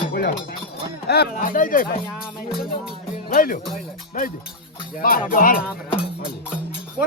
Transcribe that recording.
બોલો. એ દઈ દે ભાઈ. લઈ લો, લઈ દો. બસ, હાલો.